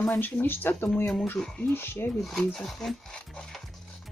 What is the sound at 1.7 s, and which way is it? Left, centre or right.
Speech, left.